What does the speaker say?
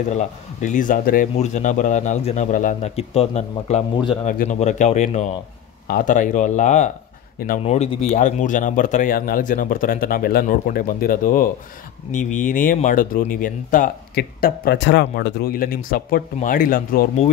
ಇದ್ರಲ್ಲ, ರಿಲೀಸ್ ಆದರೆ 3 ಜನ ಬರಲ್ಲ, 4 ಜನ ಬರಲ್ಲ ಅಂತ ಕಿತ್ತೋದು ನನ್ನ ಮಕ್ಕಳ. 3 ಜನ 4 ಜನ ಬರೋಕ್ಕೆ ಅವ್ರೇನು ಆ ಥರ ಇರೋ ಅಲ್ಲ. ನಾವು ನೋಡಿದ್ದೀವಿ ಯಾರಿಗೆ 3 ಜನ ಬರ್ತಾರೆ, ಯಾರಿಗೆ 4 ಜನ ಬರ್ತಾರೆ ಅಂತ ನಾವೆಲ್ಲ ನೋಡಿಕೊಂಡೇ ಬಂದಿರೋದು. ನೀವು ಏನೇ ಮಾಡಿದ್ರು, ನೀವು ಎಂಥ ಕೆಟ್ಟ ಪ್ರಚಾರ ಮಾಡಿದ್ರು, ಇಲ್ಲ ನಿಮ್ಮ ಸಪೋರ್ಟ್ ಮಾಡಿಲ್ಲ ಅಂದರು ಅವ್ರ ಮೂವಿ.